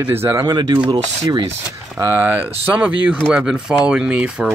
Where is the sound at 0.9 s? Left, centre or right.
Right.